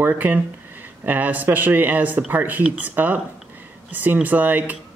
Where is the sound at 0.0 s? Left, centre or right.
Right.